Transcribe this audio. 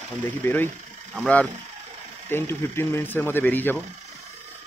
এখন দেখি বেরোই আমরা, আর 10 to 15 মিনিটসের মধ্যে বেরিয়ে যাব।